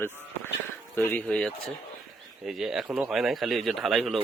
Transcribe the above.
তৈরি হয়ে যাচ্ছে। এই যে এখনো হয় নাই, খালি ওই যে ঢালাই হলো।